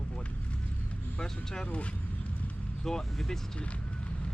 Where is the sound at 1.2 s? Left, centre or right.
Centre.